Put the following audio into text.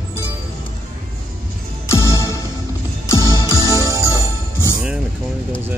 And the coin goes